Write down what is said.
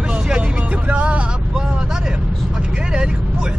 ماشي هذه بيتك لا أبا طريق غتلقاها لك بوحدها.